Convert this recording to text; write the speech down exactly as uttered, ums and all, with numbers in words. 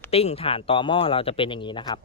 ติ้งฐานตอหม้อเราจะเป็นอย่างนี้นะครับ